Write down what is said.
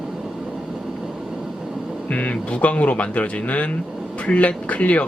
무광으로 만들어지는 flat clear.